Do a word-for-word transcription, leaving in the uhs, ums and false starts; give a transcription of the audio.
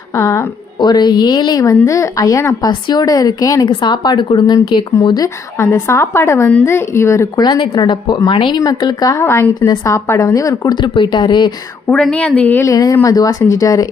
ஒரு ஏழை வந்து, ஐயா நான் பசியோடு இருக்கேன், எனக்கு சாப்பாடு கொடுங்கன்னு கேட்கும்போது அந்த சாப்பாடை வந்து இவர் குழந்தை தன்னோட மனைவி மக்களுக்காக வாங்கிட்டு இருந்த சாப்பாடை வந்து இவர் கொடுத்துட்டு போயிட்டாரு. உடனே அந்த ஏழை என்ன தெரியுமா துவா செஞ்சிட்டாரு.